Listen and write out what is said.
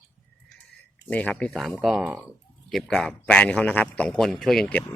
นี่ครับพี่สามก็เก็บกับแฟนเขานะครับสองคนช่วยกันเก็บ